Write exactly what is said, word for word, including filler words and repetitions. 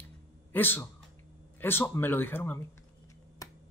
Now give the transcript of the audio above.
Eso, eso me lo dijeron a mí.